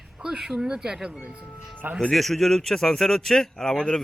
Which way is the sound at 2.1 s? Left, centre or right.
Centre.